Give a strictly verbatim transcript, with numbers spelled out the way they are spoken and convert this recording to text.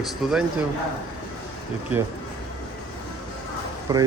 Студентів, які.